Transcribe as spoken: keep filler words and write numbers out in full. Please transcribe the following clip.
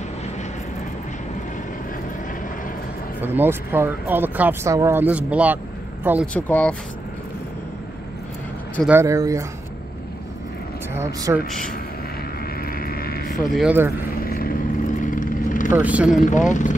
For the most part, all the cops that were on this block probably took off to that area to help search for the other person involved.